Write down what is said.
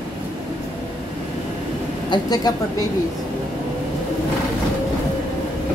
I stick up for babies.